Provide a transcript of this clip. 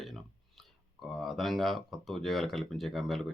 ప్రయోజనం. అదనంగా కొత్త ఉద్యోగాలు కల్పించే కంపెనీలకు.